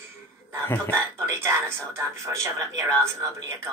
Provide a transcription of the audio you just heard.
Now put that bloody dinosaur down before I shove it up your ass and open your.